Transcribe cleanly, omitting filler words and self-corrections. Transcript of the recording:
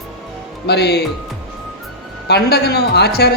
మరి పండగను ఆచారం.